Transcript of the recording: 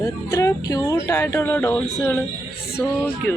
എത്ര ക്യൂട്ടായിട്ടുള്ള ഡോൾസുകൾ, so cute.